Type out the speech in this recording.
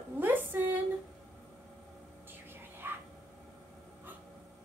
Listen. Do you hear that?